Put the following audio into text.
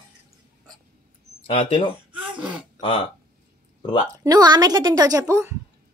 తిను. నువ్వు ఆమె ఎట్లా తింటావు చెప్పు.